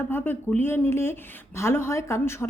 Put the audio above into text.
ভাবে গুলিয়ে নিলে ভালো হয়, কারণ।